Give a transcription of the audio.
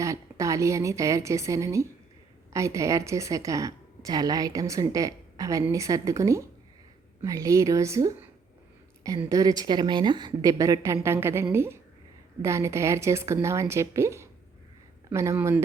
తాలి అని తయారు చేశానని. అవి తయారు చేశాక చాలా ఐటమ్స్ ఉంటే అవన్నీ సర్దుకుని మళ్ళీ ఈరోజు ఎంతో రుచికరమైన దిబ్బ రొట్టె అంటాం కదండి, దాన్ని తయారు చేసుకుందామని చెప్పి మనం ముందు.